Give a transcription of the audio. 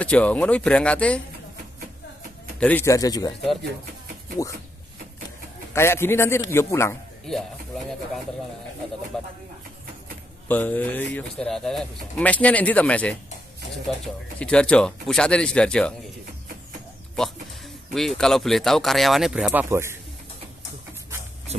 Sidoarjo, ngono kuwi berangkatnya dari Sidoarjo juga. Sidoarjo. Wah. Kayak gini nanti ya pulang. Iya, pulangnya ke kantor sana, ada tempat Bayo. Istirahatnya bisa. Mesnya nek ndi to mes? Di Sidoarjo. Sidoarjo, pusatnya di Sidoarjo. Nggih. Wah, kuwi kalau boleh tahu karyawannya berapa, Bos?